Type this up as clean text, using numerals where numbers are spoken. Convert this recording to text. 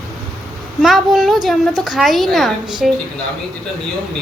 মা বললো যে আমরা তো খাই না। সে ঠিক না, আমি যেটা নিয়ম।